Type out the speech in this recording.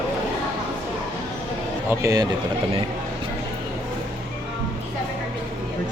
Okay, dito na kami.